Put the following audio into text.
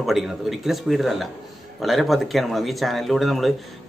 പഠിക്കുന്നത്. ഒരിക്കലും സ്പീഡിലല്ല, വളരെ പതുക്കെയാണ് പോകണം. ഈ ചാനലിലൂടെ നമ്മൾ